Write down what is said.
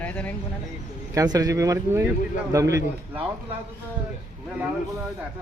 कॅन्सरची बिमारी तर नाही दमली ती. लावतो लावतो तर.